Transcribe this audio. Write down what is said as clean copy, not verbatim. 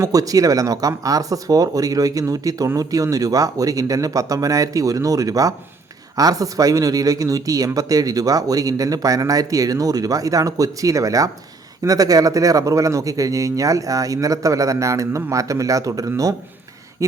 നമുക്ക് കൊച്ചിയിലെ വില നോക്കാം. RSS 4 ഒരു കിലോയ്ക്ക് 191 രൂപ, ഒരു കിൻഡലിന് 19,100 രൂപ. RSS 5-ന് ഒരു കിലോയ്ക്ക് 187 രൂപ, ഒരു കിൻഡലിന് 18,700 രൂപ. ഇതാണ് കൊച്ചിയിലെ വില. ഇന്നത്തെ കേരളത്തിലെ റബ്ബർ വില നോക്കിക്കഴിഞ്ഞ് കഴിഞ്ഞാൽ ഇന്നലത്തെ വില തന്നെയാണ് ഇന്നും, മാറ്റമില്ലാതെ തുടരുന്നു.